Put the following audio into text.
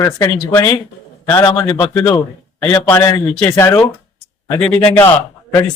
పురస్కరించుకొని చాలా మంది భక్తులు అయ్యప్ప ఆలయానికి విచ్చేశారు. అదేవిధంగా ప్రతి